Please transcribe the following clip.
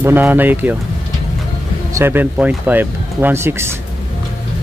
Bunana Nike, oh. 7.5, 1.6.